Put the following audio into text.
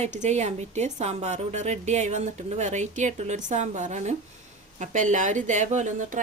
ആയിട്ട് ചെയ്യാൻ പറ്റിയ സാമ്പാർ ഇവിടെ റെഡിയായി വന്നിട്ടുണ്ട്. വെറൈറ്റി ആയിട്ടുള്ളൊരു സാമ്പാറാണ്. അപ്പോൾ എല്ലാവരും ഇതേപോലെ ഒന്ന് ട്രൈ.